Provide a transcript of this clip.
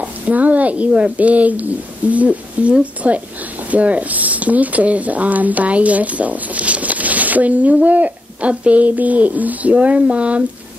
Now that you are big, you put your sneakers on by yourself. When you were a baby, your mom